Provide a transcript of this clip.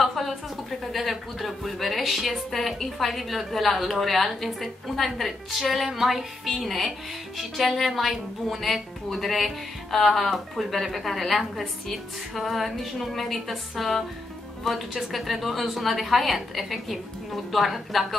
Folosesc cu precădere pudră pulbere și este Infallible de la L'Oreal. Este una dintre cele mai fine și cele mai bune pudre pulbere pe care le-am găsit. Nici nu merită să vă duceți către în zona de high-end, efectiv. Nu doar dacă